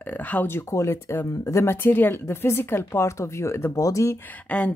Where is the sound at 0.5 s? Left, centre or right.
Left.